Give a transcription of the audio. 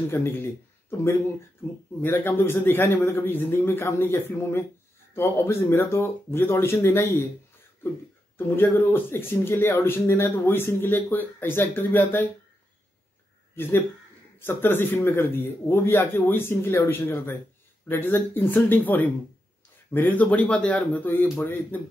करने के लिए। तो मेरा काम तो किसी ने देखा नहीं, मैंने कभी ज़िंदगी में काम नहीं किया फिल्मों में, तो ऑब्वियसली मुझे तो ऑडिशन देना ही है। तो मुझे अगर उस एक सीन के लिए ऑडिशन देना है तो वही सीन के लिए कोई ऐसा एक्टर भी आता है जिसने 70-80 फिल्में कर दी है, वो भी आके वही सीन के लिए ऑडिशन करता है। That is an insulting for him. मेरे लिए तो बड़ी बात है यार, मैं तो ये बड़े इतने।